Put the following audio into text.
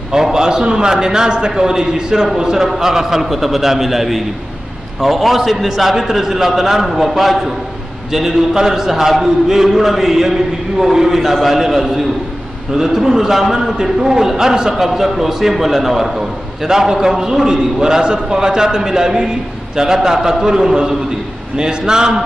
او په اسونو باندې ناسته کولی شي، صرف او صرف هغه خلکو ته به دا ملاویږي. او اوس ابن ثابت رضی الله تعالی عنہ وفات شو، جلیل القدر صحابي، دوی لوڼه وې، یوې بیبي او یوې نابالغه زوی. نو د ترونو زامنو ته ټول ارث قبضه کړو، سیم ولا نه ورکول چې دا خو کمزوري دي، وراثت خو هغه چاته ملاویږي چې هغه طاقتور او مضبوط دي. نو اسلام.